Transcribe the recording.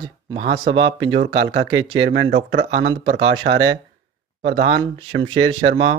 महासभा पिंजौर कालका के chairman doctor Anand Prakash आर्य, प्रधान शमशेर शर्मा,